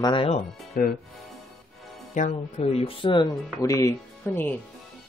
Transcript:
많아요. 그냥 그 육수는 우리 흔히